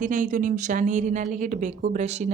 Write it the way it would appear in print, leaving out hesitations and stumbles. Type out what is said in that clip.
15 ನಿಮಿಷ ನೀರಿನಲ್ಲಿ ಇಡಬೇಕು. ಬ್ರಷಿನ.